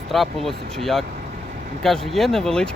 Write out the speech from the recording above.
Трапилося чи як. Він каже, є невеличка.